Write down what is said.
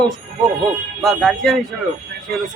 উপর হোক বা গার্জিয়ান হিসেবে হোক, সেগুলো।